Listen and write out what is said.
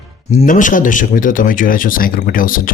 નમસ્કાર દર્શક મિત્રો, તમે જોઈ રહ્યા છો સાંઈ ગ્રુપ મીડિયા.